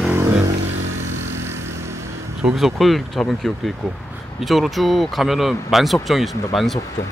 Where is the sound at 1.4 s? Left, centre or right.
Right.